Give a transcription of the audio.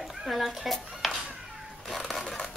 I like it.